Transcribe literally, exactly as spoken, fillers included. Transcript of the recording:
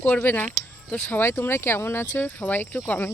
করবে না। তো সবাই তোমরা কেমন আছো সবাই একটু কমেন্ট।